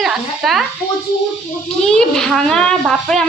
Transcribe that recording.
রাস্তা কি ভাঙা, বাপরে।